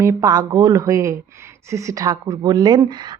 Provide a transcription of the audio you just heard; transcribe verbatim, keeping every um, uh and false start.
পাগল হয়ে শ্রী শ্রী ঠাকুর বললেন,